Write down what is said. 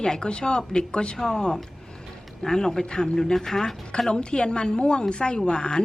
ใหญ่ก็ชอบเด็กก็ชอบ นะลองไปทำดูนะคะ ขนมเทียนมันม่วงไส้หวาน